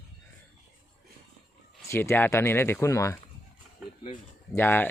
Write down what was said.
ฉีดยาตอนนี้เลยแต่คุณหมอ ฉีดเลย ยา